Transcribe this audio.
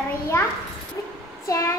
ചെയ്യുക.